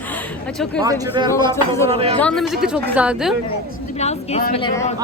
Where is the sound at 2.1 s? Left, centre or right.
Centre.